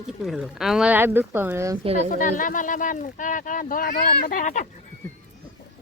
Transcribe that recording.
અમારે આ દુખવા મળે એમ ફેરવે. લાંબા લાંબા ને કાળા કાળા ને ધોળા ધોળા ને બધા હતા.